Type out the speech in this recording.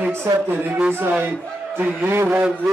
Accept it. If you say, do you have